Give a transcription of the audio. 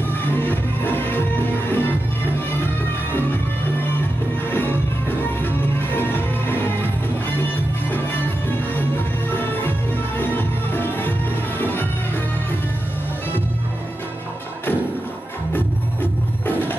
(no speech)